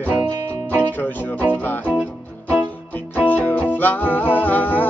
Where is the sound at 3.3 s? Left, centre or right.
Left.